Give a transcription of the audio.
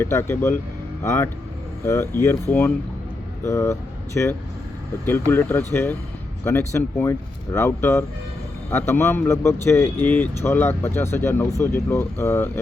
Data cable, 8 earphone છે, calculator છે, connection point, router, આ તમામ લગભગ છે એ 6,50,900 જેટલો.